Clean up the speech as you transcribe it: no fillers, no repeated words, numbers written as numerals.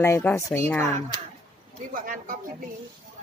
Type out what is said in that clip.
อะไรก็สวยงาม ดีกว่างานก๊อปคลิปลิง